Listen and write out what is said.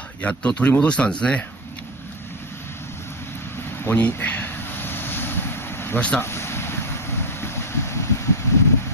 やっと取り戻したんですね。ここに来ました。